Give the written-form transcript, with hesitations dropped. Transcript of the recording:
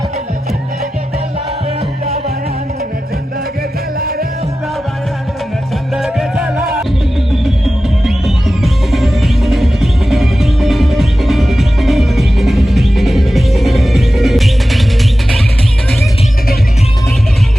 छंद घेतला.